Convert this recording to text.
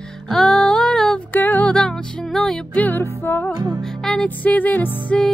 Oh, what up, girl, don't you know you're beautiful? And it's easy to see.